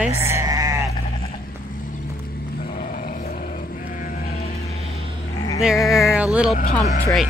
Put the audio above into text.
They're a little pumped right